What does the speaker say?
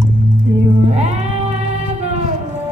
You ever.